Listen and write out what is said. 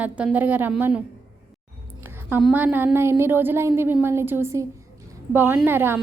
తొందరగా రమ్మను. అమ్మా నాన్న, ఎన్ని రోజులైంది మిమ్మల్ని చూసి. బాగున్నారా?